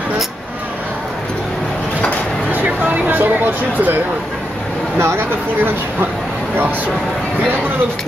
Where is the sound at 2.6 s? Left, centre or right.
Right.